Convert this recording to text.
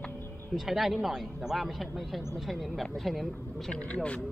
คือใช้ได้นิดหน่อย แต่ว่าไม่ใช่เน้นแบบไม่ใช่เน้นเบี้ยวอย่างนี้